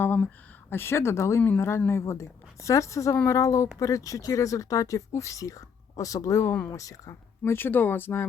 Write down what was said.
А ще додали мінеральної води. Серце завмирало у передчутті результатів у всіх, особливо у Мосіка. Ми чудово знаємо.